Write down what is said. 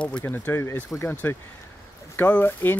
What we're going to do is we're going to go in.